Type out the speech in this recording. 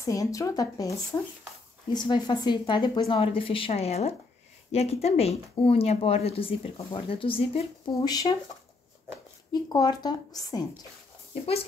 Centro da peça, isso vai facilitar depois na hora de fechar ela. E aqui também, une a borda do zíper com a borda do zíper, puxa e corta o centro. Depois que